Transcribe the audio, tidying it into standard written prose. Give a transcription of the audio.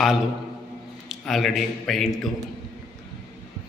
ಹಾಲು already paint.